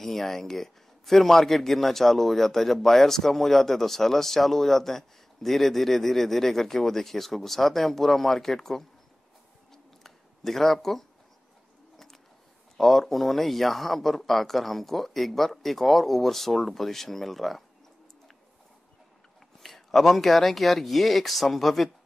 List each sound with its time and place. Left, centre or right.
0.0 s a man's voice: centre
9.7 s a sound: centre
12.7 s speech: centre
19.6 s speech: centre